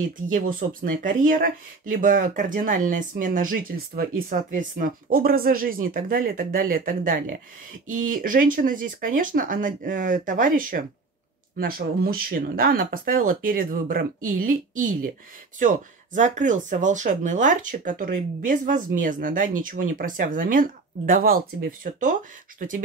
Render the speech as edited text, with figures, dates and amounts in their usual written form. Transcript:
Его собственная карьера, либо кардинальная смена жительства и, соответственно, образа жизни и так далее, и так далее, и так далее. И женщина здесь, конечно, она товарища, нашего мужчину, да, она поставила перед выбором или-или. Все, закрылся волшебный ларчик, который безвозмездно, да, ничего не прося взамен, давал тебе все то, что тебе